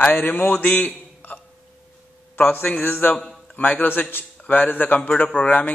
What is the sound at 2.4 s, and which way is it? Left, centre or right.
Speech, left.